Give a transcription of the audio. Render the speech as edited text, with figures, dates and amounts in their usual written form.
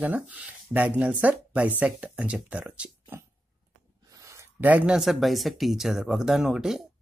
Diagonals are bisect అని చెప్తారు వచ్చి. Diagonals are bisect each other, ఒకదాన్ని ఒకటి.